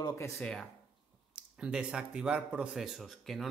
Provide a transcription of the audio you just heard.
Lo que sea desactivar procesos que no